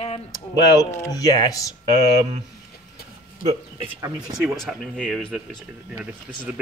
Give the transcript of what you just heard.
Well, yes. But if you see what's happening here is that, you know, this is a